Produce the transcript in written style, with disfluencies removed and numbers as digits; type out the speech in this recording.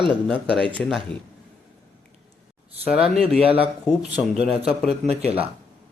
लग्न करायचे नाही. सरांनी रियाला खूप समजवण्याचा प्रयत्न केला.